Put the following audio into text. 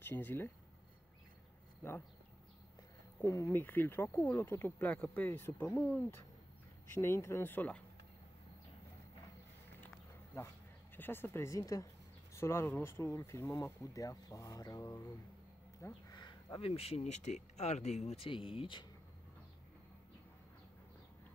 5 zile. Da? Cu un mic filtru acolo, totul pleacă pe sub pământ și ne intră în solar. Da. Și așa se prezintă solarul nostru, îl filmăm acum de afară. Da? Avem și niște ardeiuțe aici.